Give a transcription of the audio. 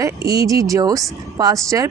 E.G. Jose, pastor.